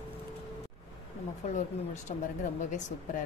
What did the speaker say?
நம்ம ஃபுல் ஒர்க்குமே முடிச்சிட்டோம் பாருங்கள், ரொம்பவே சூப்பராக.